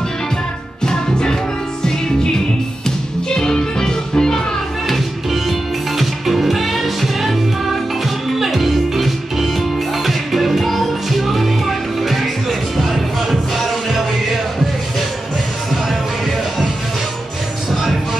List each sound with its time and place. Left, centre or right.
0.8 s music: left
3.3 s music: left
4.8 s music: centre
15.7 s music: centre